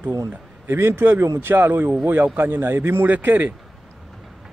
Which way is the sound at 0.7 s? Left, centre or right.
Right.